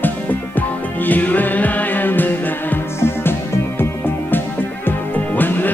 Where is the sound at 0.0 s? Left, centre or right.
Left.